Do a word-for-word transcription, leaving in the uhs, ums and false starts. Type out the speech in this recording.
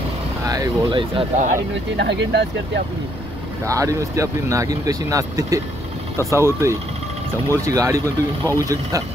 काय बोलायचं आता? गाडी नुसती नागिन डान्स करते आपली. गाडी नुसती आपली नागिन कशी नाचते तसा होतोय. समोरची गाडी पण तुम्ही पाहू शकता.